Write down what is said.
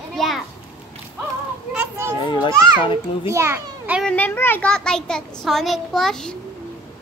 Yeah. Yeah, you like the Sonic movie? Yeah. I remember I got like the Sonic plush.